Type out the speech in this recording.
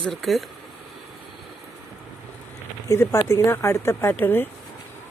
இருக்குது. இது பார்த்தீங்கன்னா அடுத்த பேட்டர்னு.